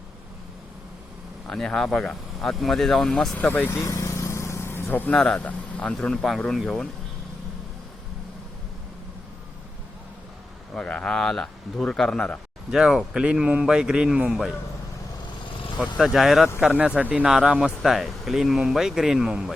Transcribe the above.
आणि हा बघा आतमध्ये जाऊन मस्तपैकी झोपणार आता अंथरून पांघरून घेऊन. बघा हा आला धूर करणारा. जय हो, क्लीन मुंबई ग्रीन मुंबई. फक्त जाहिरात करण्यासाठी नारा मस्त आहे, क्लीन मुंबई ग्रीन मुंबई.